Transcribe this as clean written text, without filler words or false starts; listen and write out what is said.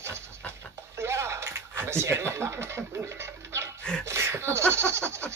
Ya, masih enak banget.